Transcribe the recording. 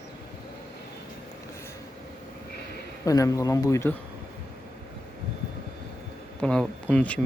Önemli olan buydu. Bunun için.